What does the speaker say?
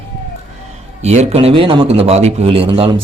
ஏற்கனவே நமக்கு இந்த பாதிப்புகள் இருந்தாலும்.